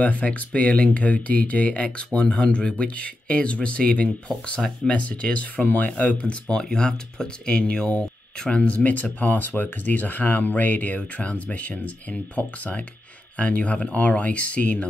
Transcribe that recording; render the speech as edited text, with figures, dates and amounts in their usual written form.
FXB Alinco DJX100, which is receiving POCSAG messages from my open spot. You have to put in your transmitter password because these are ham radio transmissions in POCSAG, and you have an RIC